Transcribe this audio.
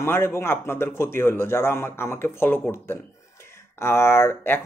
আমার এবং আপনাদের ক্ষতি হলো যারা আমাকে ফলো করতেন। আর এখন।